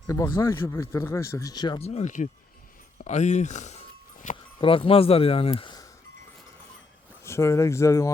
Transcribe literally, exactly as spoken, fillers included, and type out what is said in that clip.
E baksana köpekler arkadaşlar, hiç şey yapmıyorlar ki. Ayı bırakmazlar yani. Şöyle güzel bir